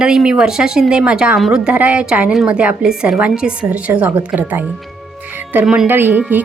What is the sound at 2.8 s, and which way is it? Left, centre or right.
Speech, centre.